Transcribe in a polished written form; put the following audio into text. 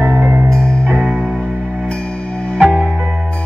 (no speech)